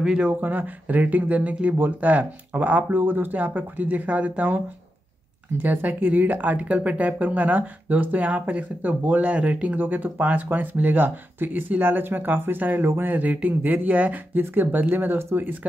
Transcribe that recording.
सभी लोगों को ना रेटिंग देने के लिए बोलता है। अब आप लोगों को दोस्तों यहाँ पर खुद ही दिखा देता हूँ, जैसा कि रीड आर्टिकल पे टैप करूंगा ना दोस्तों, यहाँ पर देख सकते हो बोल रहा है रेटिंग दोगे तो 5 कॉइन्स मिलेगा। तो इसी लालच में काफ़ी सारे लोगों ने रेटिंग दे दिया है, जिसके बदले में दोस्तों इसका।